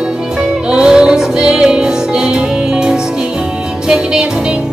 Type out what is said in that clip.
Those face stained Steve. Take it, Anthony.